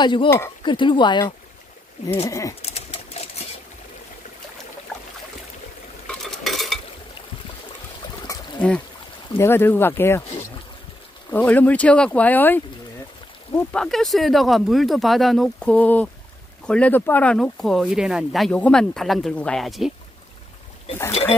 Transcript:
가지고 그걸 들고 와요. 예. 예, 내가 들고 갈게요. 얼른 물 채워갖고 와요. 예. 뭐 바켓스에다가 물도 받아놓고 걸레도 빨아놓고 이래난 나 요거만 달랑 들고 가야지.